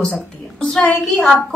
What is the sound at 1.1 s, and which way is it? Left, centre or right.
Speech, centre.